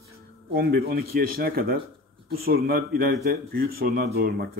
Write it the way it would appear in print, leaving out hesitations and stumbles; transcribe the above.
11-12 yaşına kadar bu sorunlar ileride büyük sorunlar doğurmaktadır.